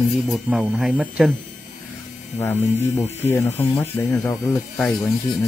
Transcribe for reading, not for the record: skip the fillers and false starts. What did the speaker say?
Mình đi bột màu nó hay mất chân và mình đi bột kia nó không mất, đấy là do cái lực tay của anh chị nó.